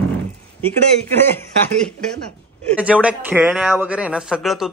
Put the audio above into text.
इकडे इकडे, अरे इकडे ना. जेवढ्या खेळण्या वगैरे आहे ना, सगळं तो.